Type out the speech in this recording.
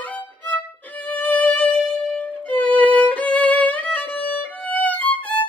(no speech)